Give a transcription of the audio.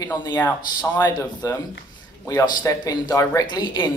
On the outside of them, we are stepping directly in.